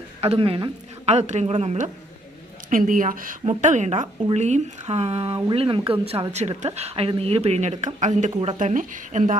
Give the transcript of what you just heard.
അതും വേണം. അതത്രയും കൂടെ നമ്മൾ എന്ത് ചെയ്യുക, മുട്ട വേണ്ട, ഉള്ളിയും ഉള്ളി നമുക്കൊന്ന് ചതച്ചെടുത്ത് അതിന്റെ നീര് പിഴിഞ്ഞെടുക്കാം. അതിന്റെ കൂടെ തന്നെ എന്താ